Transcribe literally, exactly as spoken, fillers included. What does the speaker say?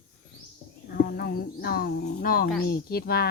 เอาน้องน้องน้องนี่คิดว่า